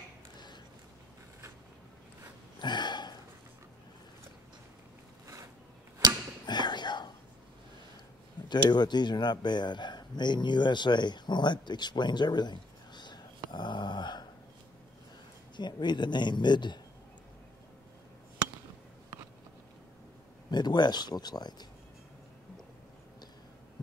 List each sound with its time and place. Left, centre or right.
2.6 s hiccup: left
5.2 s zipper: right
6.4 s a sound: left
8.5 s a man's voice: left
13.5 s dog: left
15.5 s a man's voice: left
20.5 s speech: left